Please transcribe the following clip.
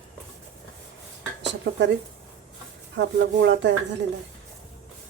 अशा प्रकारे हा आपला गोळा तयार झालेला आहे.